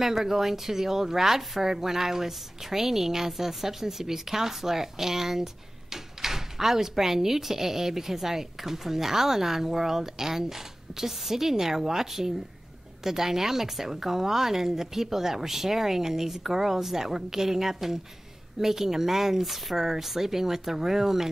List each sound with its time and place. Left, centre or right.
0.0 s speech: centre